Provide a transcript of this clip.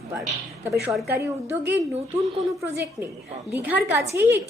Park. তবে সরকারি উদ্যোগে নতুন কোনো প্রজেক্ট নেই। দীঘার কাছেই।